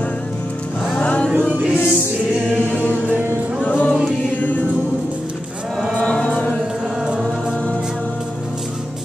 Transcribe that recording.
I will be still and know you are God.